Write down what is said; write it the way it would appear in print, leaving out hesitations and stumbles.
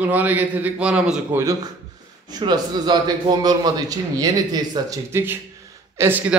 Hale getirdik, vanamızı koyduk. Şurasını zaten kombi olmadığı için yeni tesisat çektik. Eskiden